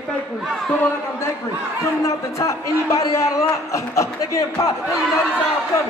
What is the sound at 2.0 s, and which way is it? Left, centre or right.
A man's voice, left.